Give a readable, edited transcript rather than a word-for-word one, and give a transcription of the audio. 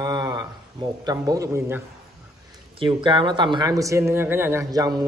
140.000 nha. Chiều cao nó tầm 20 cm nha cả nhà nha. Dòng.